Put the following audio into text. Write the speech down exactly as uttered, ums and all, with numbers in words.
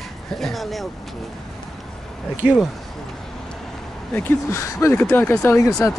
Aquilo ali é o quê? Aquilo? Aquilo, mas aquilo tem uma castelo engraçado.